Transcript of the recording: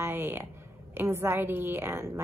My anxiety and my